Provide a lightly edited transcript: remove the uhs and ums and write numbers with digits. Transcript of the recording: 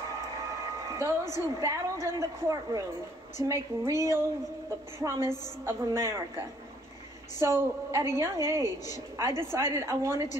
Those who battled in the courtroom to make real the promise of America. So at a young age, I decided I wanted to